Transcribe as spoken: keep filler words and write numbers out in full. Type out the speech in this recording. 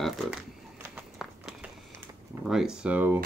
But all right, so.